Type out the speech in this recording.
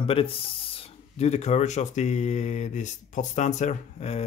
But it's due to the curvature of these pot stands here.